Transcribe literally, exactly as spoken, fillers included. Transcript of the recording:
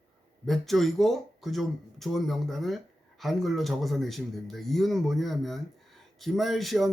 몇 조이고 그 조원 명단을 한글로 적어서 내시면 됩니다. 이유는 뭐냐면 기말 시험.